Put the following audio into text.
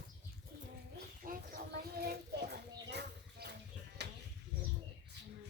แม่เขาไม่ให้เล่นเกมอะไรแล้ว